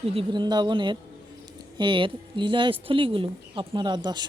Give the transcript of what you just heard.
যদি বৃন্দাবনের এর লীলাস্থলীগুলো আপনারা দর্শন।